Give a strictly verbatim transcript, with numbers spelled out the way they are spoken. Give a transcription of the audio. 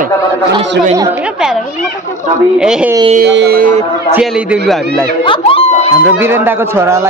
अनुश्री बहिनी। ए चिया ल्याइदेऊ लु हामीलाई, हाम्रो वीरेन्द्रको छोरालाई।